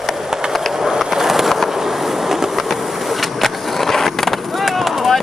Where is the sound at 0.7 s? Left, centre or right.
Centre.